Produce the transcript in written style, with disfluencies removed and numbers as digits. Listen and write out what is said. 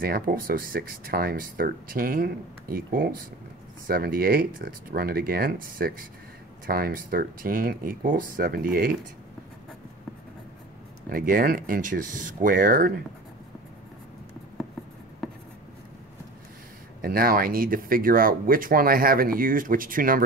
Example, so 6 times 13 equals 78. Let's run it again. 6 times 13 equals 78. And again, inches squared. And now I need to figure out which one I haven't used, which two numbers.